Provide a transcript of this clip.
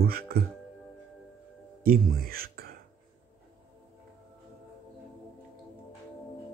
Кошка и мышка.